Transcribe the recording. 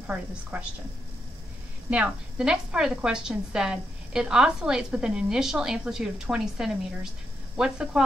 Part of this question. Now, the next part of the question said, it oscillates with an initial amplitude of 20 centimeters. What's the